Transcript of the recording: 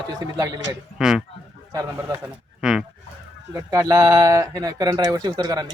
सेमीत लागलेली गाडी. 4 नंबर तासानं गट काढला हे ना करण ड्रायव्हर शिवतरकरांनी.